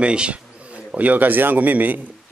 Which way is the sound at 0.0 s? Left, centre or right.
Centre.